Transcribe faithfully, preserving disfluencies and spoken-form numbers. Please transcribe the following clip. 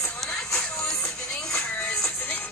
Selling our clothes, sleeping in cars, dressing in.